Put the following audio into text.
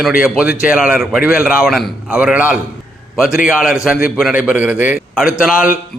பொதுச் செயலாளர் வடிவேல் ராவணன் அவர்களால் பத்திரிகையாளர் சந்திப்பு நடைபெறுகிறது. அடுத்த நாள்.